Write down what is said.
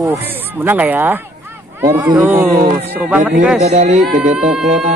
Menang nggak ya? Tuh, seru banget nih guys. Dadali, Bebeto Klona.